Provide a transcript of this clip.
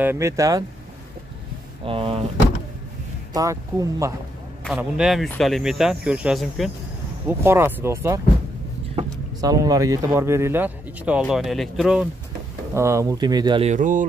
Metan Takuma. Mana bunda ham 100 talik metan ko'rishingiz mumkin. Bu qorasi, do'stlar. Salonlariga e'tibor beringlar. Ikkita oldi oyna elektron, multimediali rul.